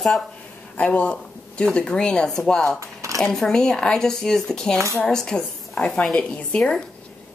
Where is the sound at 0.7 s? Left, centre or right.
Centre.